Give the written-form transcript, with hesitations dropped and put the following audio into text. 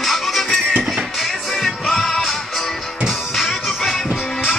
Abandonner, baisser les bras. De tout faire.